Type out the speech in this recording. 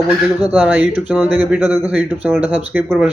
বলতে গেছো তারা ইউটিউব চ্যানেল থেকে ভিডিও দেখতেছো, ইউটিউব চ্যানেলটা সাবস্ক্রাইব করবে।